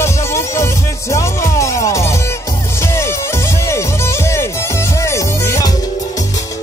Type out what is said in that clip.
Vuka specijalno. Shake, shake, shake, shake.